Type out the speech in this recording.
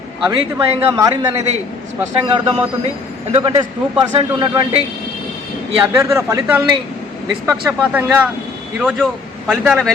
అవినీతిమయంగా మారిందనేది స్పష్టంగా అర్థమవుతుంది. ఎందుకంటే 2% ఉన్నటువంటి ఈ అభ్యర్థుల ఫలితాలని నిష్పక్షపాతంగా ఈరోజు ఫలితాల.